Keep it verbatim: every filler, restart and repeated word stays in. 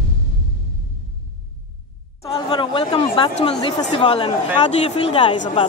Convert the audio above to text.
So Alvaro, welcome back to Melodifestival, and how do you feel, guys, about